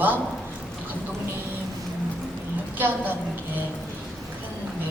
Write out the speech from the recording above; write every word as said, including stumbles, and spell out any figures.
감독님이 함께한다는 게 큰.